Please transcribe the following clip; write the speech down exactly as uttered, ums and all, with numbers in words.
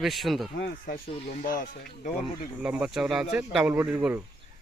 বেশ সুন্দর। হ্যাঁ, সাইজ লম্বা আছে, ডবল বডি। লম্বা চওড়া আছে, ডাবল বডির গরু।